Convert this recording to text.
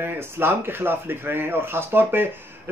हैं, इस्लाम के ख़िलाफ़ लिख रहे हैं और ख़ासतौर पे।